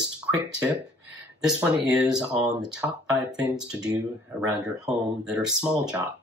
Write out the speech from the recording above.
Quick tip. This one is on the top 5 things to do around your home that are small jobs.